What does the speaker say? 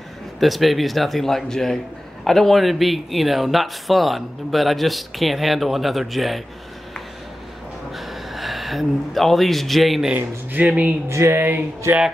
This baby is nothing like Jay. I don't want it to be, you know, not fun, but I just can't handle another Jay. And all these J names, Jimmy, Jay, Jack.